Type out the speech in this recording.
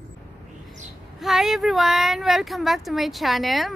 Hi everyone! Welcome back to my channel.